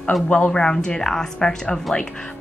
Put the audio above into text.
A well-rounded aspect of like